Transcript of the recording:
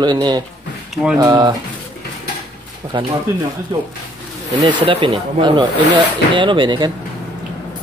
Ini makan. Ini sedap ini. Anu, ini anu bah ini kan?